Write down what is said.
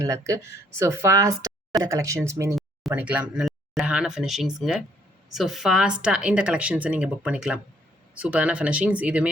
இருக்குது. ஸோ ஃபாஸ்ட்டாக இந்த கலெக்ஷன்ஸுமே நீங்கள் பண்ணிக்கலாம். நல்ல அழகான ஃபினிஷிங்ஸுங்க. ஸோ ஃபாஸ்ட்டாக இந்த கலெக்ஷன்ஸை நீங்கள் புக் பண்ணிக்கலாம். சூப்பரான ஃபினிஷிங்ஸ் இதுவுமே.